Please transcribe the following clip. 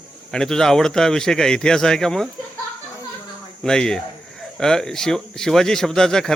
आणि तुझा आवडता विषय काय, इतिहास आहे का मग? नाही आहे. शिवाजी शब्दाचा खरा.